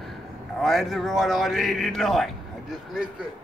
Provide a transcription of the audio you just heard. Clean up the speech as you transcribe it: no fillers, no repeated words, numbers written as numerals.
I had the right idea, didn't I? I just missed it.